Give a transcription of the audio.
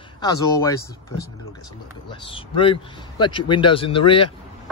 As always, the person in the middle gets a little bit less room. Electric windows in the rear.